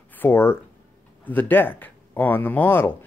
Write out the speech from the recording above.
for the deck on the model.